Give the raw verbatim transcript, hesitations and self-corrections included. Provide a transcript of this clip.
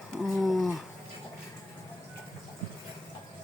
Oh.